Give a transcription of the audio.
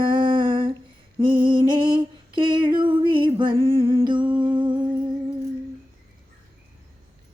ನೀನೇ ಕೇಳುವಿ ಬಂದು.